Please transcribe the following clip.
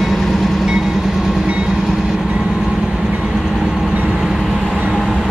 (no speech)